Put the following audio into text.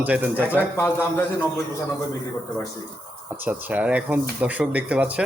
চাইতেন চাচা? 1 লাখ 5 দাম চাইছে, 90-95 বিক্রি করতে পারছি। আচ্ছা আচ্ছা, আর এখন দর্শক দেখতে পাচ্ছেন।